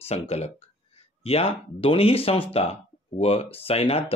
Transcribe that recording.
संकलक या दोन्ही संस्था व साईनाथ.